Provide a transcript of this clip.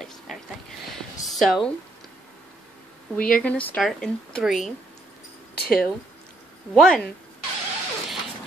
And everything. So we are gonna start in 3, 2, 1.